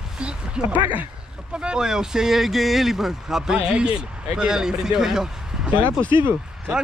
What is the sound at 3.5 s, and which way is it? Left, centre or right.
Speech, right.